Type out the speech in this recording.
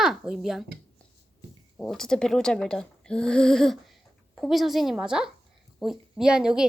어이, 미안. 어쨌든 베로자 멜던. 포비 선생님 맞아? 미안, 여기.